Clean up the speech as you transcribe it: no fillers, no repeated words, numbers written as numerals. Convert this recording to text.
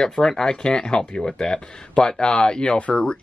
Up front, I can't help you with that. But, you know, for